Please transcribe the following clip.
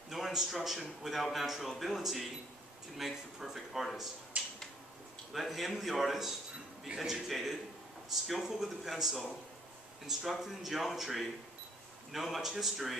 Nor instruction without natural ability can make the perfect artist. Let him, the artist, be educated, skillful with the pencil, instructed in geometry, know much history.